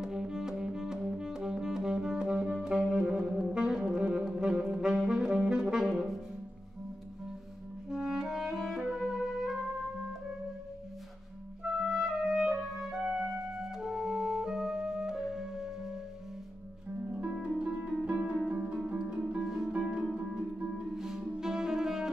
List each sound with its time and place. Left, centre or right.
0.0 s music: centre
2.5 s saxophone: centre
7.9 s music: centre
11.9 s music: centre
18.0 s music: centre